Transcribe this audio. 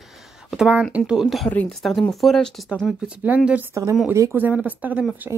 وطبعا انتوا حرين تستخدموا فرش، تستخدموا beauty blender، تستخدموا أيديكم زي ما أنا بستخدم، مفيش اي.